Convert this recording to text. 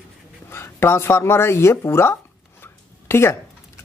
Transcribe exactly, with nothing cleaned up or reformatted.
Transformer है ये पूरा, ठीक है।